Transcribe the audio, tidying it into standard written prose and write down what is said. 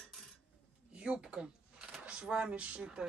Юбка швами сшитая.